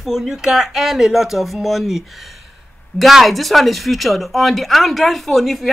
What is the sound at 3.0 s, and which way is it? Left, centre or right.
Speech, centre.